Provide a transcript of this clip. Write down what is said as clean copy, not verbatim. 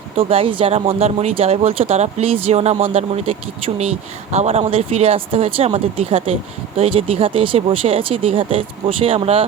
তো গাইস, যারা মন্দারমণি যাবে বলছো তারা প্লিজ যেও না, মন্দারমণিতে কিচ্ছু নেই। আবার আমাদের ফিরে আসতে হয়েছে আমাদের দীঘাতে। তো এই যে দীঘাতে এসে বসে আছি, দীঘাতে বসে আমরা।